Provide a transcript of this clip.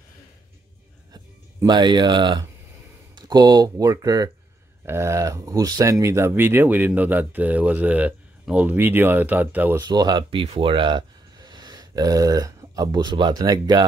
My co-worker who sent me that video, we didn't know that was an old video. I thought I was so happy for Abu Sibhat Nega.